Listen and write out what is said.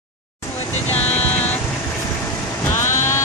Swerte niya.